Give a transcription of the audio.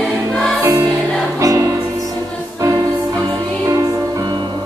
Más que el amor.